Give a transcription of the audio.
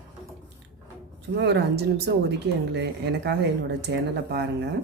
சும்மா ஒரு 5 நிமிஷம் ஒதுக்கி எனக்காக என்னோடய சேனலை பாருங்கள்.